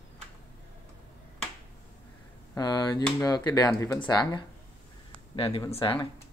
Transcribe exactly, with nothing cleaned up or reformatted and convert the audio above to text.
À, nhưng cái đèn thì vẫn sáng nhé. Đèn thì vẫn sáng này.